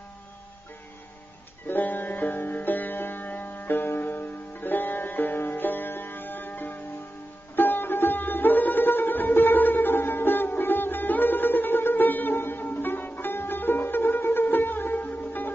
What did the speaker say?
(no speech)